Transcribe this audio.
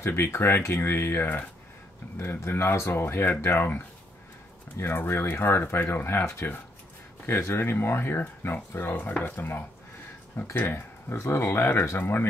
To be cranking the nozzle head down, you know, really hard if I don't have to. Okay, is there any more here? No, they're all, I got them all. Okay, those little ladders, I'm wondering.